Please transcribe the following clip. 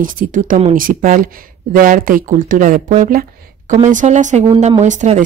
Instituto Municipal de Arte y Cultura de Puebla, comenzó la segunda muestra de